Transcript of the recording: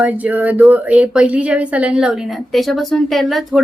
पहिली ज्यावेळी सलाईन लावली ना, त्याच्यापासून त्याला थोडं.